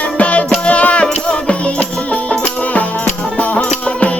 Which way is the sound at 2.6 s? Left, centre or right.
Left.